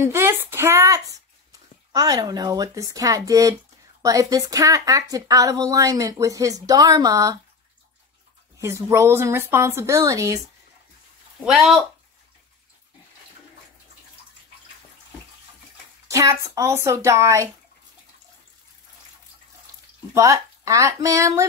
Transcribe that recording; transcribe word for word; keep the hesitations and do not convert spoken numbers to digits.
This cat, I don't know what this cat did, but if this cat acted out of alignment with his dharma, his roles and responsibilities, well, cats also die. But Atman lives.